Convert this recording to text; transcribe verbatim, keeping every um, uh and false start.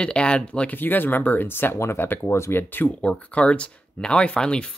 Did add, like, if you guys remember in set one of Epic Wars, we had two Orc cards. Now I finally